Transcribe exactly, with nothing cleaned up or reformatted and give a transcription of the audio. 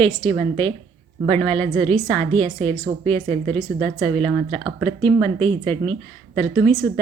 Tasty बनते. बनवायला जरी साधी असेल, सोपी असेल तरीसुद्धा चवीला मात्र अप्रतिम बनते ही चटणी. तर तुम्हीसुद्धा.